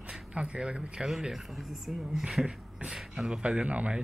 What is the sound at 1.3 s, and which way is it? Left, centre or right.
Speech, centre.